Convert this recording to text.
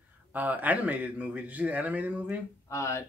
Animated movie. Did you see the animated movie?